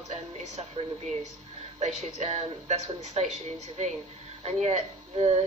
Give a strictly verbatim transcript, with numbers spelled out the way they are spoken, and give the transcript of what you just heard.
Um, is suffering abuse, they should. Um, that's when the state should intervene. And yet the